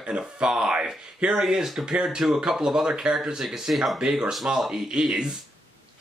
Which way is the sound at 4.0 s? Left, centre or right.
Centre.